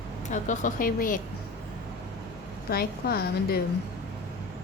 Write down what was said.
แล้วก็ค่อยๆแหวก ซ้ายขวาเหมือนเดิม